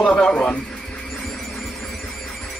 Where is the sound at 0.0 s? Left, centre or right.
Left.